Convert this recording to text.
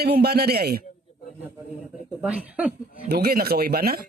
Imong bana di ay? Dugay na kaway bana?